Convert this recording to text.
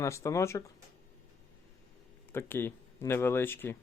Наш станочок. Такий невеличкий.